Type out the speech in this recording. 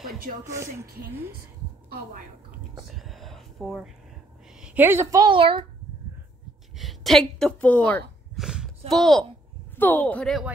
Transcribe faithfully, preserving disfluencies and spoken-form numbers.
But jokers and kings are wild cards. Four. Here's a four. Take the four. So Four. Four. Put it white.